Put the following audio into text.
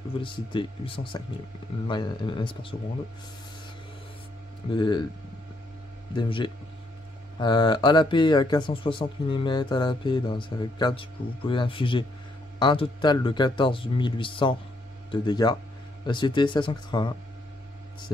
Vélocité 805 ms par seconde. DMG. À la P à 460 mm, à la P dans ce cas, vous pouvez infliger un total de 14 800 de dégâts. Vélocité 781.